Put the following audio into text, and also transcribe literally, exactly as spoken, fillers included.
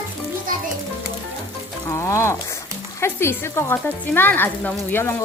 준비가 되는 거죠? 어, 할 수 있을 것 같았지만 아직 너무 위험한 것.